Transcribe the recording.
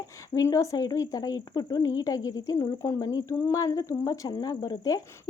Window side ಈ ಥರ ಇಟ್ಬಿಟ್ಟು ನೀಟಾಗಿ ಈ ರೀತಿ ನುಲ್ಕೊಂಡು ಬನ್ನಿ. ತುಂಬ ಅಂದರೆ ತುಂಬ ಚೆನ್ನಾಗಿ ಬರುತ್ತೆ.